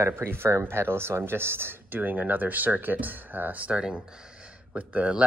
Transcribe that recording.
Got a pretty firm pedal, so I'm just doing another circuit, starting with the